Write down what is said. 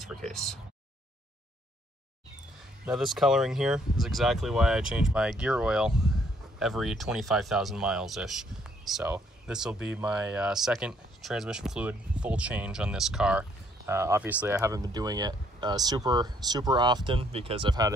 Case. Now this coloring here is exactly why I change my gear oil every 25,000 miles-ish. So this will be my second transmission fluid full change on this car. Obviously I haven't been doing it super, super often because I've had